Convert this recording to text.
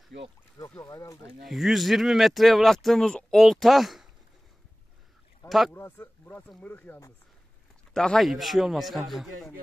Yok. Yok yok, aynalı değil. 120 metreye bıraktığımız olta Abi burası mırık yalnız. Daha iyi bir şey olmaz kanka.